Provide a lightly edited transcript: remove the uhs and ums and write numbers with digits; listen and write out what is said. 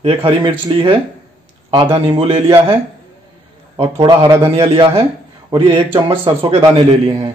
एक हरी मिर्च ली है, आधा नींबू ले लिया है और थोड़ा हरा धनिया लिया है और ये 1 चम्मच सरसों के दाने ले लिए हैं।